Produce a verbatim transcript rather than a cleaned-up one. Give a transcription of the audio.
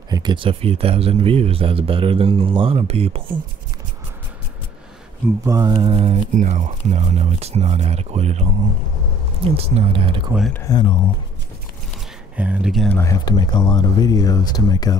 It gets a few thousand views. That's better than a lot of people. But no, no, no, it's not adequate at all. It's not adequate at all. And again, I have to make a lot of videos to make up.